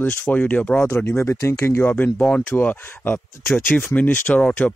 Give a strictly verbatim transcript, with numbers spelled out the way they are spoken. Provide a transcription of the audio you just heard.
For you, dear brethren. You may be thinking you have been born to a, uh, to a chief minister or to a